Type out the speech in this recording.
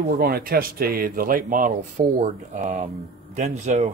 We're going to test the late model Ford Denso